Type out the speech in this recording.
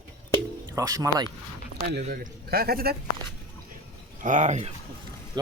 Rasmalai. খা, খাইতে দেখ। হাই।